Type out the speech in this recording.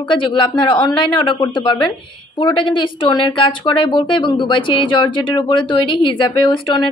যেগুলো আপনারা অনলাইনে অর্ডার করতে পারবেন। পুরোটা কিন্তু স্টোনের কাজ করাই বোরকা এবং দুবাই চেরি জর্জেটের উপরে তৈরি, হিজাবেও স্টোনের।